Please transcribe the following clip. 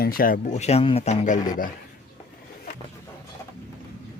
Yan siya, buo siyang natanggal, di ba?